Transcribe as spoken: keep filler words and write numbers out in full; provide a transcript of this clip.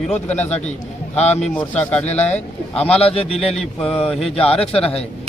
विरोध करण्यासाठी हा आम्ही मोर्चा काढलेला आहे. आम्हाला जे दिलेली प- हे जे आरक्षण आहे.